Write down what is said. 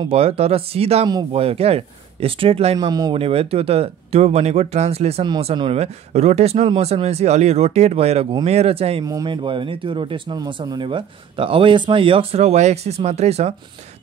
भयो तर सिधा मुभ भयो क्या, स्ट्रेट लाइनमा मुभ हुने भयो, त्यो भनेको ट्रान्सलेसन मोसन हुने भयो। रोटेसनल मोसन भनेपछि अलि रोटेट भएर घुमेर चाहिँ मुभमेन्ट भयो भने त्यो रोटेसनल मोसन हुने भयो। त अब यसमा यक्स र why axis मात्रै छ।